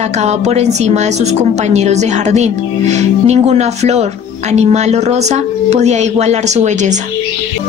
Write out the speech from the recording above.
Destacaba por encima de sus compañeros de jardín. Ninguna flor, animal o rosa podía igualar su belleza.